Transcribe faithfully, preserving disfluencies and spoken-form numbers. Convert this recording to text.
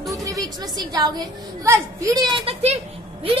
To three weeks में सीख जाओगे। तो गाइस वीडियो यहीं तक थी। वीडियो।